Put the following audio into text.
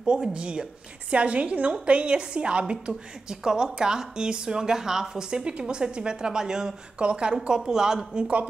Por dia. Se a gente não tem esse hábito de colocar isso em uma garrafa, ou sempre que você estiver trabalhando, colocar um copo